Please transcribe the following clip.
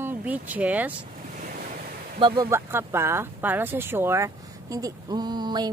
Beaches, bababa ka pa para sa shore, hindi may.